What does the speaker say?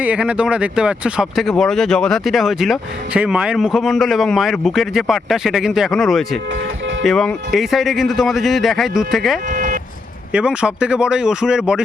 এখানে তোমরা দেখতে পাচ্ছ সব থেকে বড় যে জগদ্ধাত্রীটা হয়েছিল সেই মায়ের মুখমণ্ডল এবং মায়ের বুকের যে পার্টটা সেটা কিন্তু এখনও রয়েছে। এবং এই সাইডে কিন্তু তোমাদের যদি দেখাই দূর থেকে, এবং সবথেকে বড় এই অসুরের বডি।